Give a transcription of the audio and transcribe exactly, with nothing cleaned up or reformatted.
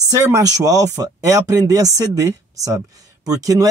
Ser macho alfa é aprender a ceder, sabe? Porque não é